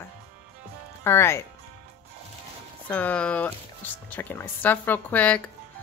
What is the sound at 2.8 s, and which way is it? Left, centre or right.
A woman's voice, centre.